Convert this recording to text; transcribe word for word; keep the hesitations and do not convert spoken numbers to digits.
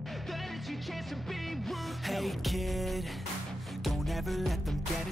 Then it's your chance to be ruthless. Hey kid, don't ever let them get.